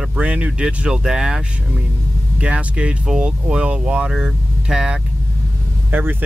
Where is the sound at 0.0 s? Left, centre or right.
Centre.